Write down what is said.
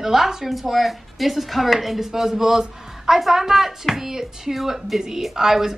The last room tour, this was covered in disposables. I found that to be too busy. I was